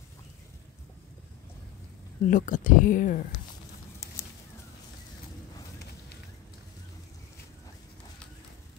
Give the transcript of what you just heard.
Look at here.